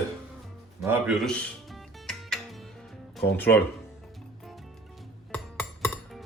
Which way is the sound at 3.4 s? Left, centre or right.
Centre.